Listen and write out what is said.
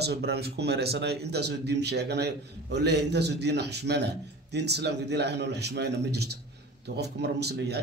Barnaamij ku meereysanayo, intaasoo diin sheeganayo oo leeyahay intaasoo diina xushmeynaya, diinta Islaamka diin ahayn oo la xushmeynaya ma jirto. Dee qofka mar muslim yahay.